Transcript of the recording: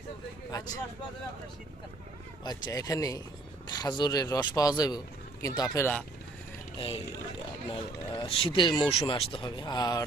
আচ্ছা আচ্ছা, এখানে খাজুরের রস পাওয়া যাবে, কিন্তু আপনারা আপনার শীতের মৌসুমে আসতে হবে। আর।